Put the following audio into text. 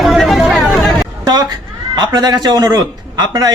আপনাদের কাছে অনুরোধ, আপনারা।